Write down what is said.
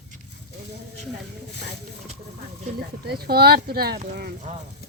সর তোরা।